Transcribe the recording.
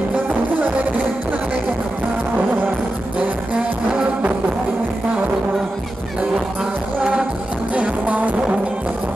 ก็ไม่เคยเห็นใครจะทำเขา แต่แค่เธอปวดหัวไม่เบา แต่ว่ารักแค่เบา